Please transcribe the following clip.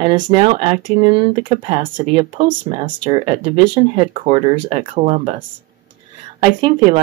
and is now acting in the capacity of postmaster at division headquarters at Columbus. I think they